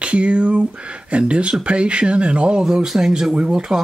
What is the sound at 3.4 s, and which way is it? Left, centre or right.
Speech, right.